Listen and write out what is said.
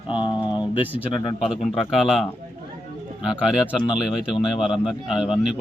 ఉద్దేశించినటువంటి 11 రకాల కార్యాచరణలు ఏవైతే ఉన్నాయో వారందరినీ అవన్నీ.